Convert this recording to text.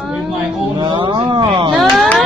With my own nose and No.